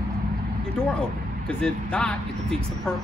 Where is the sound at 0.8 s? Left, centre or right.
Centre.